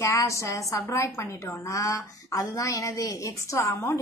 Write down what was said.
கேஷை subtract பண்ணிட்டோம்னா அதுதான் எனது எக்ஸ்ட்ரா அமௌண்ட்.